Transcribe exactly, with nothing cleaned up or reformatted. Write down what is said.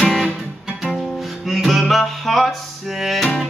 But my heart said.